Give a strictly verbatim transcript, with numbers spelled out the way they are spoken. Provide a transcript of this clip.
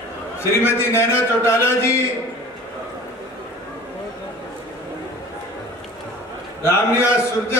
Shrimati Naina Chautala जी, Ramniwas सुरजा।